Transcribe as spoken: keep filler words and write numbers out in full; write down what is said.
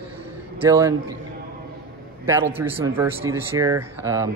Dylan battled through some adversity this year. Um,